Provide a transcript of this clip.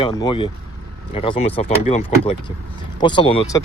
Нові разом із автомобілем в комплекті. По салону це.